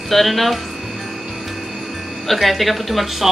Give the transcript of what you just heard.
Is that enough? Okay, I think I put too much salt.